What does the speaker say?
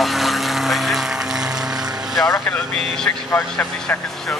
Places. Yeah, I reckon it'll be 65, 70 seconds, so.